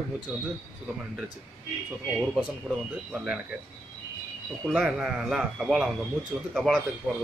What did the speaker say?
மூச்சு வந்து சுத்தமாக நின்றுச்சு. சுத்தமாக 1% கூட வந்து வரல எனக்கு. ஃபுல்லாக எல்லாம் கபாலம், அந்த மூச்சு வந்து கபாலத்துக்கு போகிறது.